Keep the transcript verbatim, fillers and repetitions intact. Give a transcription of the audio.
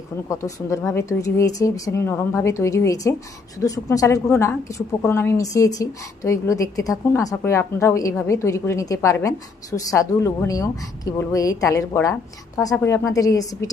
দেখুন কত সুন্দরভাবে তৈরি হয়েছে, ভীষণই নরমভাবে তৈরি হয়েছে। শুধু শুকনো চালের গুঁড়ো না, কিছু উপকরণ আমি মিশিয়েছি। তো এইগুলো দেখতে থাকুন, আশা করি আপনারাও এইভাবে তৈরি করে নিতে পারবেন। সুস্বাদু, লোভনীয়, কি বলবো এই তালের বড়া। তো আশা করি আপনাদের এই রেসিপিটি।